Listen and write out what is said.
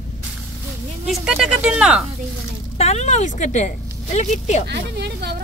ബിസ്ക്കറ്റൊക്കെ തിന്നോ? തന്നോ ബിസ്ക്കറ്റ്? വല്ല കിട്ടിയോ?